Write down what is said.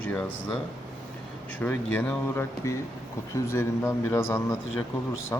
Cihazda. Şöyle genel olarak bir kutu üzerinden biraz anlatacak olursam.